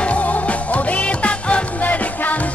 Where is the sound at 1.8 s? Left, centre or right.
Left.